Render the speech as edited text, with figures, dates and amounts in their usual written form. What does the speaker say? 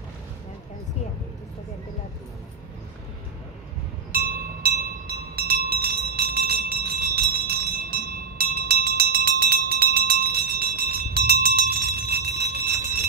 La alcancía, esta de aquel lado.